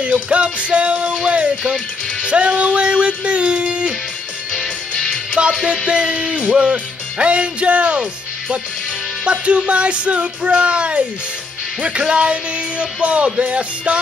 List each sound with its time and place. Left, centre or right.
0.0 s speech: right
2.2 s music: right
4.5 s music: centre
5.4 s speech: right
5.9 s music: centre; by 8.0 s right
9.2 s speech: right